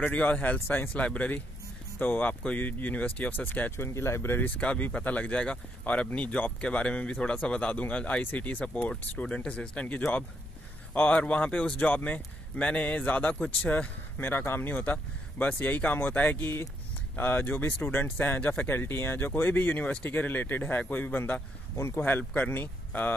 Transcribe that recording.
Library और health science library, तो आपको यूनिवर्सिटी ऑफ सस्कैचुअन की लाइब्रेरीज का भी पता लग जाएगा। और अपनी जॉब के बारे में भी थोड़ा सा बता दूंगा, ICT support student assistant की जॉब। और वहाँ पे उस जॉब में मैंने ज़्यादा कुछ मेरा काम नहीं होता, बस यही काम होता है कि जो भी स्टूडेंट्स हैं, जो फैकल्टी हैं, जो कोई भी यूनिवर्सिटी के रिलेटेड है कोई भी बंदा, उनको हेल्प करनी।